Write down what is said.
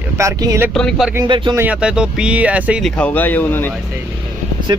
Parking, electronic parking brake तो नहीं आता है, तो पी ऐसे ही लिखा होगा ये उन्होंने। ऐसे ही लिखा। सिर्फ।